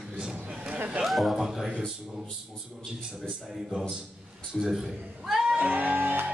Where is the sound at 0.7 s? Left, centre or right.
Right.